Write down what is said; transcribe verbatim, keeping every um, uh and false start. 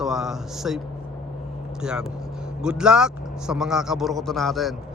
Ah, safe. Yan. Good luck sa mga kaburukuto natin.